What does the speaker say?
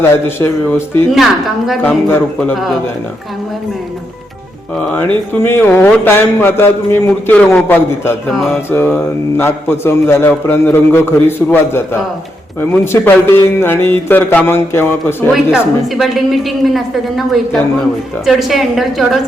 जाय तशें व्यवस्थीत ना, कामगार कामगार मेळना. उपलब्ध जायना. कामगार मेळना. आणि तुम्ही हो टायम आता तुम्ही मूर्ती रंगोवपाक दितात, समज नागपंचम जाल्या उपरांत रंग खरी सुरवात जाता, मुन्सिपाल्टीन आणि इतर कामांक केव्हा कशें वयता. adjustment? Municipality meeting बीन आसता तेन्ना वयता. पूण तेन्ना वयता. चडशे हँडल चेडोच.